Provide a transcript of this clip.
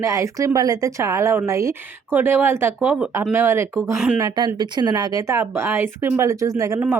Ice cream బళ్ళు అయితే చాలా ఉన్నాయి. కొనేవాళ్ళు తక్కువ, అమ్మేవారు ఎక్కువగా ఉన్నట్టు అనిపించింది నాకైతే. ఆ ఐస్ క్రీమ్ బళ్ళు చూసిన దగ్గర మా.